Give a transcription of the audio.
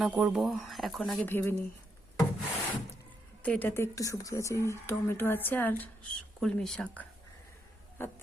করব এখন আগে ভেবে নিই। তো এটাতে একটু সবজি আছে, টমেটো আছে আর কলমি শাক।